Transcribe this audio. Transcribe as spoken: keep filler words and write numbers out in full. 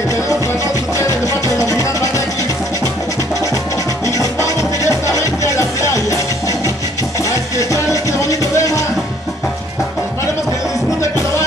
Tenemos para todos ustedes de parte de la Unidad Banda X. Y nos vamos directamente a la playa a escuchar este bonito tema. Esperemos que lo disfruten, que lo